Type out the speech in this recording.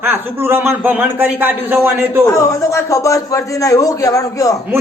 હા, શુક્લું રમણ ભમણ કરી કાઢ્યું છે ઓને તો. આ તો કોઈ ખબર જ પડતી નહીં, હું કહેવાનું કયો. હું.